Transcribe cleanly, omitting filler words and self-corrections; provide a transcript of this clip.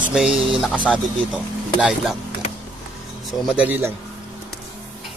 May nakasabit dito, hilahin lang. So madali lang.